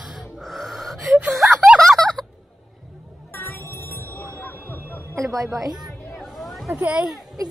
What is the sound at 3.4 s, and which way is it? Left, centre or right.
Music, left.